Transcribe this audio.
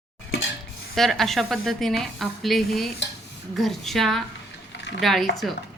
तर अशा पद्धतीने आपले हे घरच्या डाळीचं.